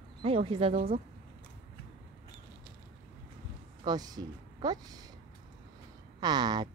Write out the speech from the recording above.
はい、お膝どうぞ。ゴシゴシ。は。